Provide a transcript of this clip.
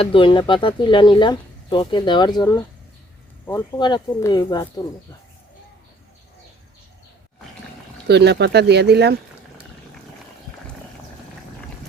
ধনিয়া পাতা তুলে নিলাম টকে দেওয়ার জন্য। অল্প করে তুললে বা তুলব না। ধনিয়া পাতা দিয়ে দিলাম।